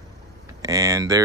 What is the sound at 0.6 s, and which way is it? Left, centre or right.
Speech, centre.